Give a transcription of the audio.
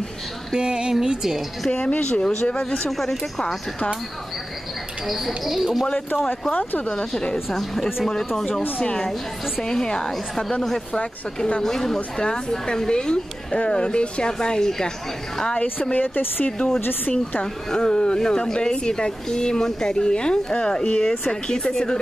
PMG. PMG. O G vai vestir um 44, tá? O moletom é quanto, dona Tereza? Esse moletom de oncinha? R$ 100. Tá dando reflexo aqui, tá ruim de mostrar. Esse também não deixa a barriga. Ah, esse também é tecido de cinta. Ah, não, também. Esse daqui montaria. Ah, e esse aqui tecido.